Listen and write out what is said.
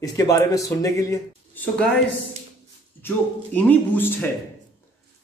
इसके बारे में सुनने के लिए। सो गाइस, जो इमी बूस्ट है।